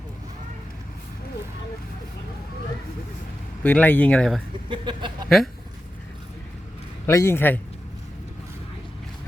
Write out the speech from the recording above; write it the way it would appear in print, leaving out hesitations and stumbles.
ปืนไล่ยิงอะไรปะ ฮะ ไล่ยิงใคร?